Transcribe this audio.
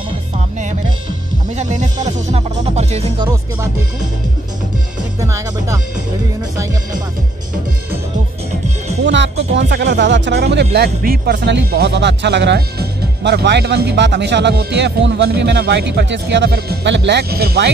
के सामने है मेरे। हमेशा लेने से पहले सोचना पड़ता था, परचेजिंग करो उसके बाद देखो। एक दिन आएगा बेटा, रिव्यू यूनिट्स आएंगे अपने पास। तो फ़ोन आपको कौन सा कलर ज़्यादा अच्छा लग रहा है? मुझे ब्लैक भी पर्सनली बहुत ज़्यादा अच्छा लग रहा है, मगर वाइट वन की बात हमेशा अलग होती है। फ़ोन वन भी मैंने वाइट ही परचेज़ किया था, फिर पहले ब्लैक फिर वाइट।